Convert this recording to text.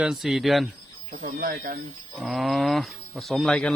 ดือน 4 เดือน ผสมไล่กัน อ๋อ ผสมอะไรกัน